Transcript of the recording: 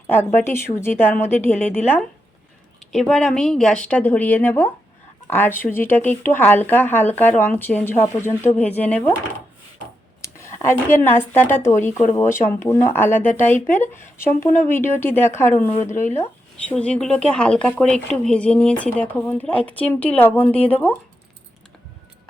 এক বাটি সুজি তার মধ্যে ঢেলে দিলাম। এবার আমি গ্যাসটা ধরিয়ে নেব আর সুজিটাকে একটু হালকা হালকা রং চেঞ্জ হওয়া পর্যন্ত ভেজে নেব। আজকের নাস্তাটা তৈরি করব সম্পূর্ণ আলাদা টাইপের। সম্পূর্ণ ভিডিওটি দেখার অনুরোধ রইল। সুজিগুলোকে হালকা করে একটু ভেজে নিয়েছি। দেখো বন্ধুরা, এক চিমটি লবণ দিয়ে দেবো।